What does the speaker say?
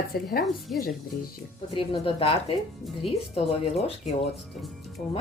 20 грам свіжих дріжджів. Потрібно додати 2 столові ложки оцту. У